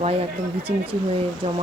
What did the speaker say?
একদম ঘিচিমিচি হয়ে জমা।